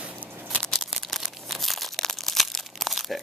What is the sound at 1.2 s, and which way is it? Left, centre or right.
Crumpling, centre.